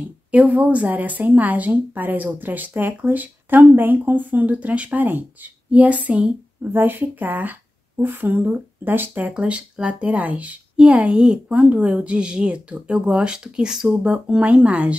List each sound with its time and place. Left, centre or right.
0.0 s a woman's voice: centre
9.3 s speech: centre